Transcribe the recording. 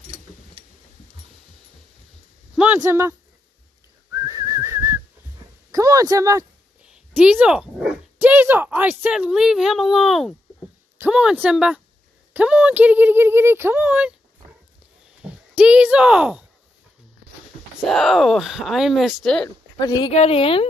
Come on, Simba. Come on, Simba. Diesel. Diesel! I said leave him alone. Come on, Simba. Come on, kitty, kitty, kitty, kitty. Come on. Diesel! So, I missed it, but he got in.